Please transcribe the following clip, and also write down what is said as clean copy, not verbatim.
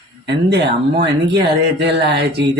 എന്റെ അമ്മ, എനിക്ക് അറിയത്തില്ല.